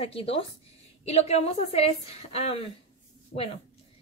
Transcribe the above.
Aquí dos. Y lo que vamos a hacer es, bueno,